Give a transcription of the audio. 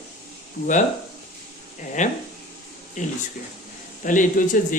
12 ML square। তাহলে এটা হচ্ছে যে।